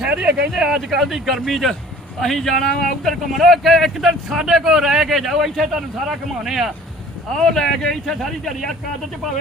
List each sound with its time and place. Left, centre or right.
0.0 s speech: right
0.5 s speech: centre
0.9 s a man's voice: centre
7.3 s speech: centre